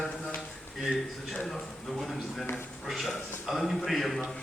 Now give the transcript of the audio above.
І, звичайно, ми будемо з ними прощатися. Але мені приємно.